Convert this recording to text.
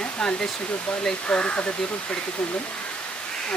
4 ലക്ഷം രൂപ ലൈഫ് ഭവന പദ്ധതിയിൽ ഉൾപ്പെടുത്തിക്കൊണ്ടും.